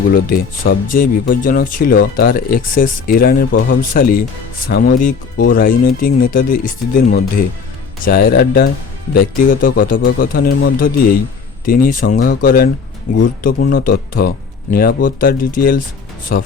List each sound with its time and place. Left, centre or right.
0.1 s speech: left